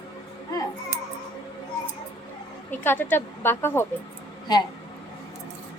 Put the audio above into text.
হ্যাঁ। এই কাঁটাটা বাঁকা হবে। হ্যাঁ।